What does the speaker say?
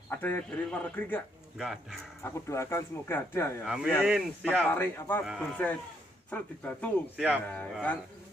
Ada yang dari luar negeri nggak? Nggak ada. Aku doakan semoga ada ya. Amin, siap. Tertarik apa bonsai seret di batu. Siap. Nah, kan.